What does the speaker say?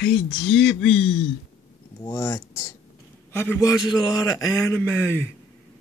Hey, Jimmy. What? I've been watching a lot of anime.